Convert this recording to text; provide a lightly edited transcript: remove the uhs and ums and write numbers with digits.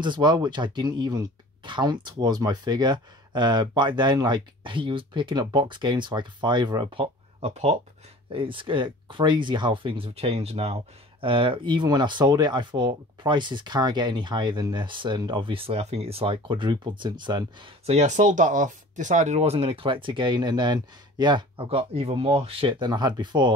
As well, which I didn't even count towards my figure. Back then, like, he was picking up box games for like a fiver a pop. It's crazy how things have changed now. Even when I sold it, I thought prices can't get any higher than this, and obviously I think it's like quadrupled since then. So yeah, sold that off, decided I wasn't going to collect again, and then yeah, I've got even more shit than I had before.